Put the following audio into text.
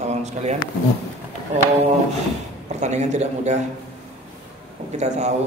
Kawan sekalian, oh, pertandingan tidak mudah. Kita tahu.